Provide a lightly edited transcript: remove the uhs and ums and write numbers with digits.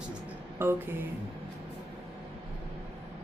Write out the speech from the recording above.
Is there. Okay.